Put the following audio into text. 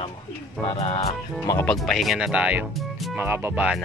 Para makapagpahinga na tayo, makababa na.